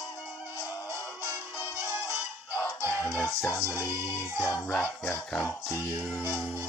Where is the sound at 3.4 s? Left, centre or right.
Left.